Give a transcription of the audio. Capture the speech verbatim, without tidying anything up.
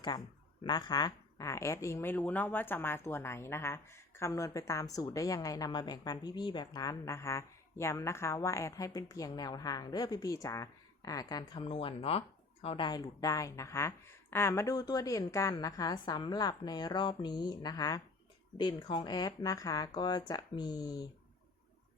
กันนะคะอ่าแอดเองไม่รู้เนาะว่าจะมาตัวไหนนะคะคำนวณไปตามสูตรได้ยังไงนำมาแบ่งปันพี่ๆแบบนั้นนะคะย้ำนะคะว่าแอดให้เป็นเพียงแนวทางเด้อพี่ๆจ๋าอ่าการคำนวณเนาะเข้าได้หลุดได้นะคะอ่ามาดูตัวเด่นกันนะคะสำหรับในรอบนี้นะคะ เด่นของแอดนะคะก็จะมี